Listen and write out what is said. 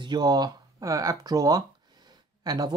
Your app drawer, and I've